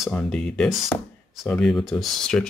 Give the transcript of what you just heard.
On the desk, so I'll be able to stretch.